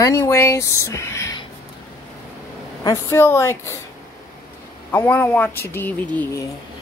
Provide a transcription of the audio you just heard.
Anyways, I feel like I want to watch a DVD.